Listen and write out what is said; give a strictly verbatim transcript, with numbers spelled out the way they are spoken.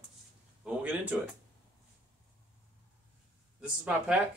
But we'll get into it. This is my pack.